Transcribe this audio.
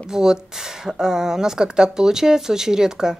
Вот. У нас как так получается, очень редко.